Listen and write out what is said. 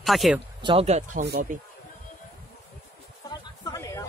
柏橋左腳趟嗰邊。翻嚟啦。